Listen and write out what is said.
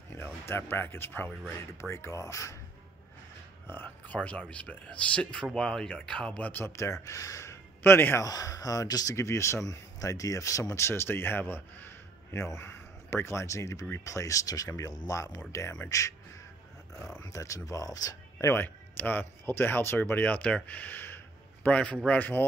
You know, that bracket's probably ready to break off. Car's obviously been sitting for a while. You got cobwebs up there. But anyhow, just to give you some idea, if someone says that you have a, you know, brake lines need to be replaced, there's going to be a lot more damage that's involved. Anyway, hope that helps everybody out there. Brian from Garage from Home.